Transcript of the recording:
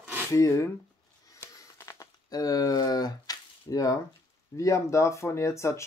fehlen. Ja, wir haben davon jetzt halt